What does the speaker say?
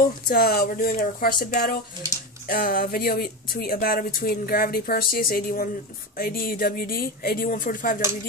We're doing a requested battle, video a battle between Gravity Perseus, ADWD, AD145WD,